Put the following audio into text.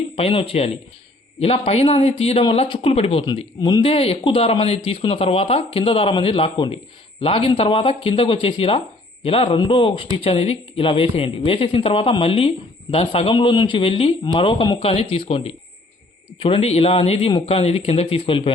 పైన వచ్చేయాలి. ఇలా పైన అనేది తీయడం వల్ల చుక్కులు పడిపోతుంది. ముందే ఎక్కువ దారం అనేది తీసుకున్న తర్వాత కింద దారం అనేది లాక్కోండి. లాగిన తర్వాత కిందకు వచ్చేసి ఇలా రెండో స్టిచ్ అనేది ఇలా వేసేయండి. వేసేసిన తర్వాత మళ్ళీ దాని సగంలో నుంచి వెళ్ళి మరొక ముక్క అనేది తీసుకోండి. చూడండి, ఇలా అనేది ముక్క అనేది కిందకి తీసుకెళ్ళిపోయాను.